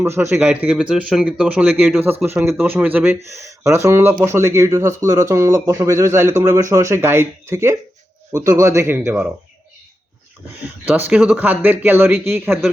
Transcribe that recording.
সরাসরি গাইড থেকে পেয়ে যাবে। সংক্ষিপ্ত প্রশ্ন লিখে ইউটিউব সার্চ করলে সংক্ষিপ্ত প্রশ্ন হয়ে যাবে। রচনামূলক প্রশ্ন লিখে ইউটিউব সার্চ করলে রচনামূলক প্রশ্ন পেয়ে যাবে। চাইলে তোমরা এবার সরাসরি গাইড থেকে উত্তরগুলো দেখে নিতে পারো। তো আজকে শুধু খাদ্যের ক্যালোরি কি, খাদ্যের